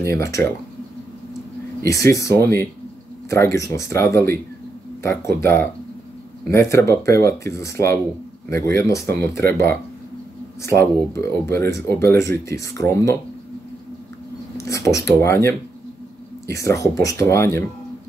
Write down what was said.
I načela. I svi su oni tragično stradali, tako da ne treba pevati za slavu, nego jednostavno treba slavu obeležiti skromno, s poštovanjem i strahopoštovanjem.